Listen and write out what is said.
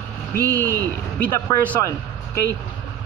Be the person, okay?